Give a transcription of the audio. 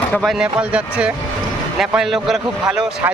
সবাই নেপাল যাচ্ছে। নেপালের লোকগুলো খুব ভালো।